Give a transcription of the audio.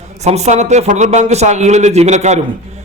സംസ്ഥാനത്തെ federal bank ശാഖകളിലെ ജീവനക്കാരും.